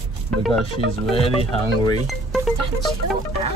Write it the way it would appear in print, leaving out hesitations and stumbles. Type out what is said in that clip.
Because she's very hungry. Chill.